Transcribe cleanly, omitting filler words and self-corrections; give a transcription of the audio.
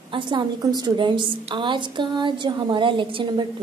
अस्सलाम वालेकुम स्टूडेंट्स, आज का जो हमारा लेक्चर नंबर।